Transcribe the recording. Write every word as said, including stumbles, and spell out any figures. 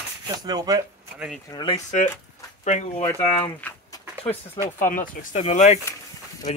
Just a little bit, and then you can release it, bring it all the way down, twist this little thumb nut to extend the leg, and then